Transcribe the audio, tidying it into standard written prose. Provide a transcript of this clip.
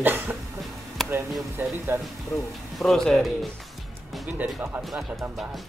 Premium series dan Pro Series. Mungkin dari Pak Fatur ada tambahan?